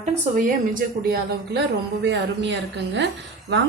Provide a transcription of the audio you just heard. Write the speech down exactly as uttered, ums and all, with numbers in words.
Mutton சுவையை மிஞ்சக்கூடிய அளவுக்குல ரொம்பவே அருமையாக இருக்குங்க. வாங்க.